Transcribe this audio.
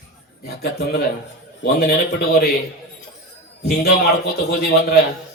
ಯಾಕಂತಂದ್ರ ಒಂದ್ ನೆನಪಿಟ್ಟುಕೋರಿ, ಹಿಂಗ ಮಾಡ್ಕೋತ ಹೋದಿವಂದ್ರ.